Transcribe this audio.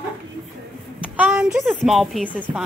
Just a small piece is fine.